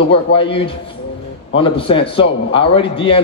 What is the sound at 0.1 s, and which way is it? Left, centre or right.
A man's voice, centre.